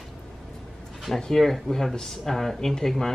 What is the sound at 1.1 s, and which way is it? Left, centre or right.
Speech, centre.